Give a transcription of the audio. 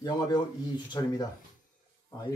영화배우 이주철입니다.